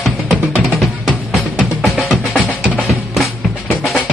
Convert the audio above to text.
(no speech)